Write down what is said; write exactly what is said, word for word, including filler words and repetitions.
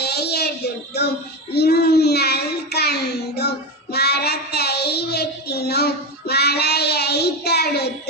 எதிர்த்தோம், இன்னல் கண்டோம், மரத்தை வெட்டினோம், மழையை தடுத்தோம்.